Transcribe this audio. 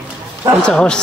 हुन्छ, हवस्।